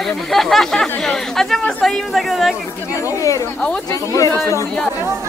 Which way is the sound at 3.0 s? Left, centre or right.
Left.